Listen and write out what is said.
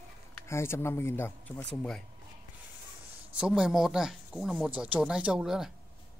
250.000 đồng cho mã số 10. Số 11 này cũng là một giỏ chồn Lai Châu nữa này.